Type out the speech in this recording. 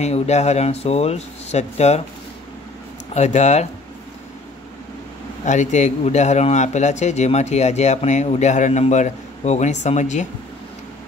ઉદાહરણ 16, 17, 18, આ રીતે ઉદાહરણો આપેલા છે, જેમાંથી આજે આપણે ઉદાહરણ નંબર 19 સમજીએ.